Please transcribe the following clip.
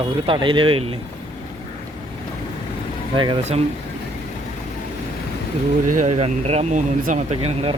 ഒരു തടയിലെ വെയിലിന് ഏകദേശം ഒരു 2:30-3 മണി സമയത്തൊക്കെയാണ് ഇങ്ങോട്ട്.